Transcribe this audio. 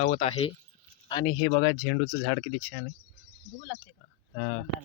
लावत आहे. आणि हे बघा, झेंडूचं झाड किती छान आहे. बघू लागते का? हा.